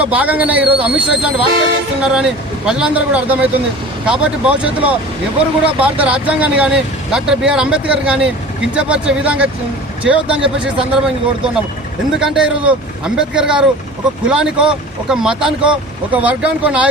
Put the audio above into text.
భాగంగానే ఈరోజు అమిత్ షా ఇట్లాంటి వ్యాఖ్యలు చేస్తున్నారని ప్రజలందరూ కూడా అర్థమవుతుంది. కాబట్టి భవిష్యత్తులో ఎవరు కూడా భారత రాజ్యాంగాన్ని కానీ డాక్టర్ బిఆర్ అంబేద్కర్ కానీ కించపరిచే విధంగా చేయొద్దని చెప్పేసి ఈ సందర్భంగా కోరుతున్నాం. ఎందుకంటే ఈరోజు అంబేద్కర్ గారు ఒక కులానికో, ఒక మతానికో, ఒక వర్గానికో నాయకుడు.